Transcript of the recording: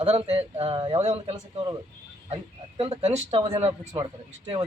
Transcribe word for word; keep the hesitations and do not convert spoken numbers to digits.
ಅದರಂತೆ ಆ, ಯಾವುದೇ ಒಂದು ಕೆಲಸಕ್ಕೆ ಅವರು ಅನ್- ಅತ್ಯಂತ ಕನಿಷ್ಠ ಅವಧಿಯನ್ನು ಫಿಕ್ಸ್ ಮಾಡ್ತಾರೆ, ಇಷ್ಟೇ ಅವಧಿ.